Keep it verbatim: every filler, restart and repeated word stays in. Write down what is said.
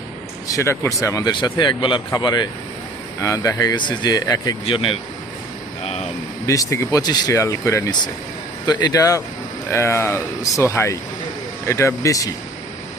সেটা করছে আমাদের সাথে। একবেলার খাবারে আহ, দেখা গেছে যে এক একজনের বিশ থেকে পঁচিশ রিয়াল করে নিচ্ছে। তো এটা সো হাই, এটা বেশি।